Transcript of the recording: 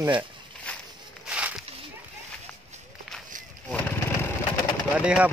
เนี่ย สวัสดีครับ